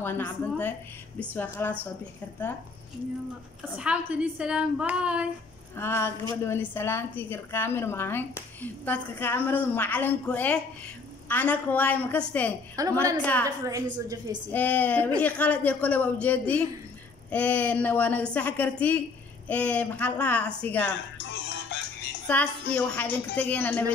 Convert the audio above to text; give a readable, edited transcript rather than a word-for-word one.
Waa nacban tahay, bis waa khalaas, waa bixi kartaa. Yalla, asxaabtani salaam, bye. Haa, gabadha wani salaantii gar kaamir ma ahayn, dadka kaamiradu macalinku eh anaka waay makasteen. Marka wixii qalad ee kole waa ujeedii, waa naga saxi kartii. Maxaa la dhahaa asiga saas iyo waxaa idinka tegaynaa nabad.